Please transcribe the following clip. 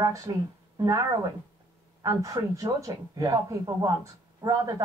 Actually narrowing and prejudging what people want, rather than.